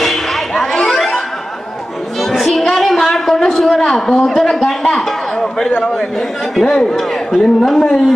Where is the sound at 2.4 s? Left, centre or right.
Centre.